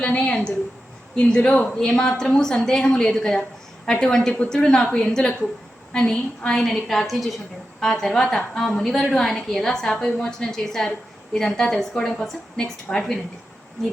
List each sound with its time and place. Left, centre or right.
0.0 s a woman's voice: centre